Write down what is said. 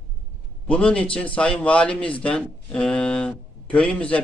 Bunun için Sayın Valimizden köyümüze